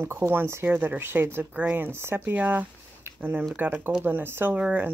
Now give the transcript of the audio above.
Cool ones here that are shades of gray and sepia. And then we've got a gold and a silver, and